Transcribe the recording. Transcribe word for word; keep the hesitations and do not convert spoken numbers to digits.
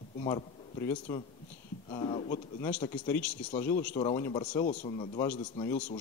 Умар, приветствую. А, вот, знаешь, так исторически сложилось, что Раони Барселос, он дважды становился уже.